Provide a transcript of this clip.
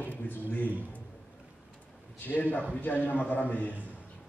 Kugwiza umwimbu. Icenda, ku bijanye n'amagara meza.